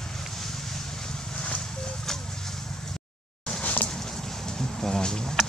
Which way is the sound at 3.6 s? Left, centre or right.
Left.